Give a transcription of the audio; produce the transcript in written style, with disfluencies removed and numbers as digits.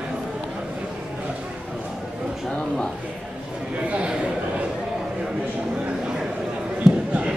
ما شاء الله.